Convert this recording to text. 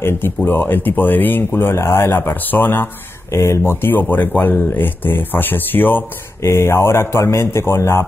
El tipo de vínculo, la edad de la persona, el motivo por el cual falleció. Ahora actualmente con la